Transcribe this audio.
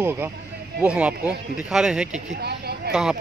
होगा वो हम आपको दिखा रहे हैं कि कहाँ पे।